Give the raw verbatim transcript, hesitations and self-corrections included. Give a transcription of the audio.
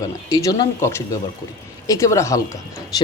না, এই জন্য আমি ককশিট ব্যবহার করি, একেবারে হালকা।